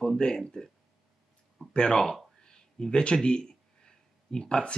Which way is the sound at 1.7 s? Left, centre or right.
Left.